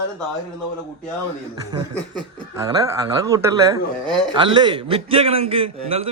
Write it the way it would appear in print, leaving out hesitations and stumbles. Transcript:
താരിടുന്ന പോലെ കൂട്ടിയാ മതി. അങ്ങനെ അങ്ങനെ കൂട്ടല്ലേ? അല്ലേ മിറ്റിയൊക്കെ നിങ്ങക്ക് ഇന്നലത്തെ.